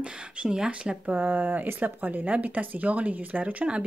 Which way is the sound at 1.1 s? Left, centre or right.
Right.